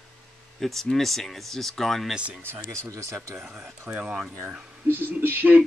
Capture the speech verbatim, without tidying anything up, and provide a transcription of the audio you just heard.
It's missing. It's just gone missing. So I guess we'll just have to play along here. This isn't the shape.